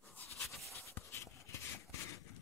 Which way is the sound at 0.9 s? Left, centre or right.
Left.